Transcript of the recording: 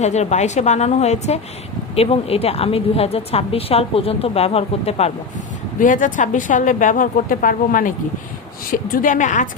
2022-এ বানানো হয়েছে এবং এটা আমি 2026 সাল পর্যন্ত ব্যবহার করতে পারবো। 2026 সালে ব্যবহার করতে পারবো মানে কি, যদি আমি আজকে